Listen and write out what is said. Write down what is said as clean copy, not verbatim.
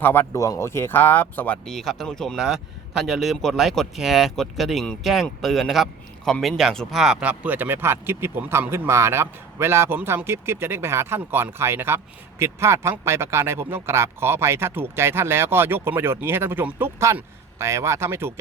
พระวัดดวงโอเคครับ สวัสดีครับท่านผู้ชมนะ ท่านอย่าลืมกดไลค์กดแชร์กดกระดิ่งแจ้งเตือนนะครับคอมเมนต์อย่างสุภาพนะครับเพื่อจะไม่พลาดคลิปที่ผมทำขึ้นมานะครับ เวลาผมทำคลิปคลิปจะเด้งไปหาท่านก่อนใครนะครับ ผิดพลาดพลั้งไปประการใดผมต้องกราบขออภัยถ้าถูกใจท่านแล้วก็ยกผลประโยชน์นี้ให้ท่านผู้ชมทุกท่าน แต่ว่าถ้าไม่ถูก